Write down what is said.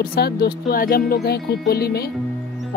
साथ दोस्तों आज हम लोग हैं खोपोली में।